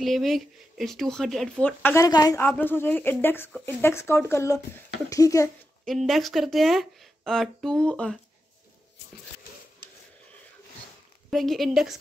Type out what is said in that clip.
Claiming it's 204। अगर guys आप लोग सोच रहे हैं इंडेक्स काउंट कर लो तो ठीक है, इंडेक्स करते हैं 2 करेंगे इंडेक्स।